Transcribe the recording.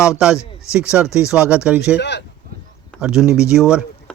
આવતા જ સિક્સરથી સ્વાગત કર્યું છે. અર્જુનની બીજી ઓવર.